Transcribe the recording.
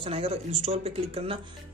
आएगा, तो इंस्टॉल पे क्लिक करना।